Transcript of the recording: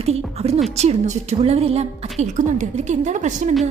അവിടുന്ന് ഒച്ചയിടുന്നു. ചുറ്റുമുള്ളവരെല്ലാം അത് കേൾക്കുന്നുണ്ട്. നിനക്ക് എന്താണ് പ്രശ്നമെന്ന്?